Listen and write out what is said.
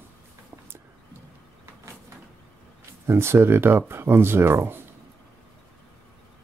and set it up on 0.